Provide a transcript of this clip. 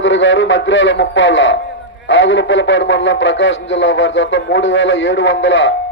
గారు మద్రాల ముప్పాళ్ళ ఆగులపలపాడు మండలం ప్రకాశం జిల్లా వారి జత 3700.